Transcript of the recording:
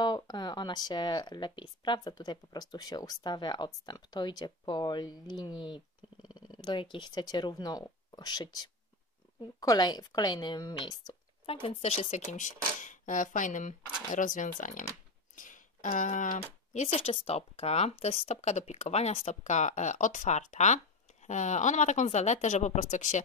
Ona się lepiej sprawdza. Tutaj po prostu się ustawia odstęp. To idzie po linii, do jakiej chcecie równo szyć w kolejnym miejscu. Tak więc też jest jakimś fajnym rozwiązaniem. Jest jeszcze stopka. To jest stopka do pikowania, stopka otwarta. Ona ma taką zaletę, że po prostu jak się